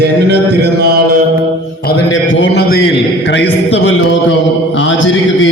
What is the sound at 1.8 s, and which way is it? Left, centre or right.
A man's voice, left.